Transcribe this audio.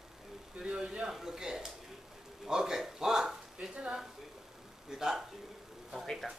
Okay. Okay, one. Pwede na. Kita? Okay ta.